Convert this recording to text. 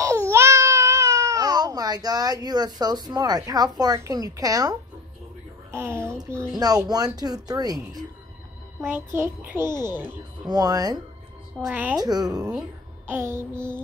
Yeah! Oh my God, you are so smart. How far can you count? A, B. No, 1, 2, 3. 1, 2, 3. 1, 1, 2, A, B.